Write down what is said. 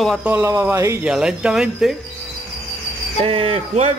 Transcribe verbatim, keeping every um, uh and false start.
Va todo el lavavajillas lentamente. Eh, jueves.